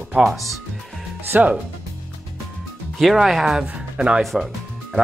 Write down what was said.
Pass. So here I have an iPhone.